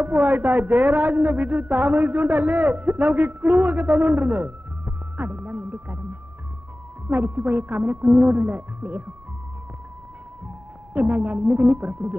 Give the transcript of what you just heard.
കുഴപ്പമായിട്ട് ആ ജയരാജന്റെ വീട്ടിൽ താമസിച്ചുകൊണ്ടല്ലേ നമുക്ക് ഈ ക്ലൂ ഒക്കെ തന്നുകൊണ്ടിരുന്നത്. അതെല്ലാം എന്റെ കടമ, മരിച്ചുപോയ കമലക്കുഞ്ഞിനോടുള്ള സ്നേഹം. എന്നാൽ ഞാൻ ഇന്ന് തന്നെ പുറപ്പെടുകയാണ്.